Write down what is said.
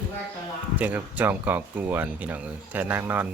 เจอกับจอมก่อกวนพี่น้องเอ้ย แท้นางนอน